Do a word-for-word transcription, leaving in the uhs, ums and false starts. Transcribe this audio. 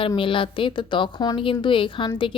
মেলাতে, তো তখন কিন্তু এখান থেকে।